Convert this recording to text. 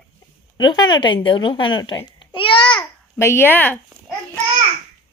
রুহানো time দাও, রুহানো time. ভাইয়া।